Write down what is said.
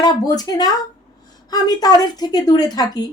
বোঝে না, আমি তাদের থেকে দূরে থাকি।